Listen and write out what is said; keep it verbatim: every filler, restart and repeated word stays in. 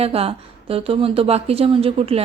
का? तर तो म्हणतो, बाकीच्या म्हणजे कुठल्या?